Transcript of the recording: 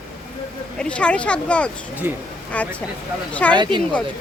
এটা 7.5 গজ। জি। আচ্ছা, 3.5 গজ।